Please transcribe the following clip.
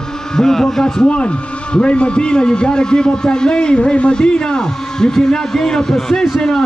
Blue Ball got one. Ray Medina, you gotta give up that lane. Ray Medina, you cannot gain a position on.